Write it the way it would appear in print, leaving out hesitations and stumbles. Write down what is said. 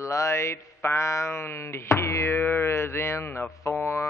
Light found here is in the form.